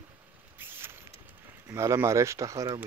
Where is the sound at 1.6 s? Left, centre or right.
Right.